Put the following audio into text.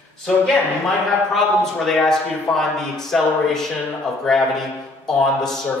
So again, you might have problems where they ask you to find the acceleration of gravity on the surface.